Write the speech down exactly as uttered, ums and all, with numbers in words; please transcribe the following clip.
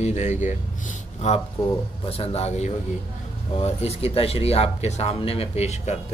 उम्मीद है कि आपको पसंद आ गई होगी और इसकी तशरीह आपके सामने मैं पेश करते।